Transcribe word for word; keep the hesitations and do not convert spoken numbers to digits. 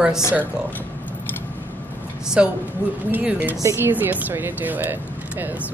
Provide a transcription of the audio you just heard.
A circle. So what we use The easiest way to do it is.